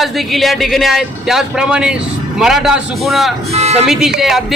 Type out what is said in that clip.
देखील या ठिकाणी आहेत. त्याचप्रमाणे मराठा सुकुन समितीचे अध्यक्ष.